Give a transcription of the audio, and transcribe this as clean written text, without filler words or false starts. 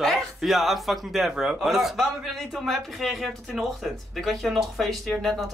Echt? Ja, I'm fucking dead, bro. Oh, maar waarom heb je dan niet op mijn appje gereageerd tot in de ochtend? Ik had je nog gefeliciteerd net na het